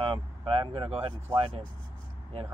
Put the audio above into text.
But I'm going to go ahead and fly it in.